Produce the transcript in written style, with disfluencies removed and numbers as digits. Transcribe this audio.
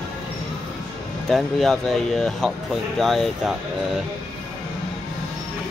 Then we have a Hotpoint dryer that.